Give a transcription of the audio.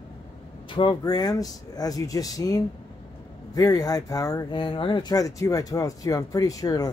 12 grams, as you just seen. Very high power, and I'm going to try the 2x12 too. I'm pretty sure it'll